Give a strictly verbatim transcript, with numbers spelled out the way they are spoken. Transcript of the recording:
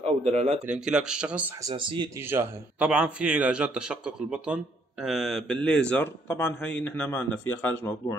أو دلالات لامتلاك الشخص حساسية تجاهه. طبعا في علاجات تشقق البطن آه، بالليزر، طبعا هي نحن ما لنا فيها، خارج موضوع.